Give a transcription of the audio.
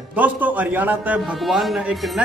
दोस्तों, हरियाणा तै भगवान ने एक नए